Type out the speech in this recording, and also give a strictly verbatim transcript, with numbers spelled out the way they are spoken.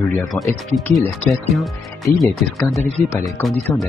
Nous lui avons expliqué la situation et il a été scandalisé par les conditions.